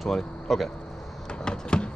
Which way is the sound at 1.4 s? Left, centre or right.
Left.